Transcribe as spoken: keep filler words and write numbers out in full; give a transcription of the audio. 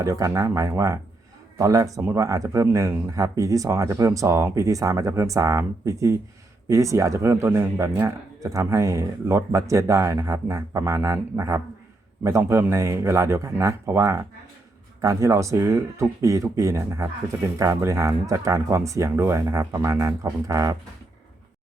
เดียวกันนะ หมายถึงว่า ตอนแรกสมมุติว่าอาจจะเพิ่มหนึ่งนะครับ ปีที่ สอง อาจจะเพิ่ม สอง ปีที่ สาม อาจจะเพิ่ม สาม ปีที่ปีที่ สี่ อาจจะเพิ่มตัวหนึ่งแบบเนี้ยจะทำให้ลด budget ได้นะครับนะประมาณนั้นนะครับ ไม่ต้องเพิ่มในเวลาเดียวกันนะ เพราะว่าการที่เราซื้อทุกปีทุกปีเนี่ยนะครับ ก็จะเป็นการบริหารจัดการความเสี่ยงด้วยนะครับ ประมาณนั้นขอบคุณครับ